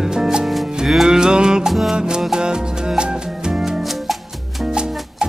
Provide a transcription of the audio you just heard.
Più lontano da te.